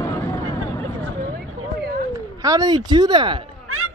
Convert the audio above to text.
How did he do that?